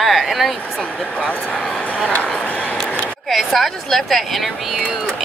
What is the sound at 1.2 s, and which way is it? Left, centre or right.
Speech, left.